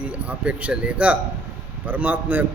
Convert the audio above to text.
ఆపేక్ష లేక పరమాత్మ యొక్క.